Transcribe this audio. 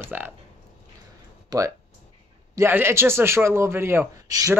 That. But yeah, it's just a short little video. Should